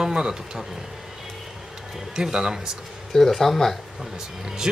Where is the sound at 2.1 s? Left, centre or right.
Centre.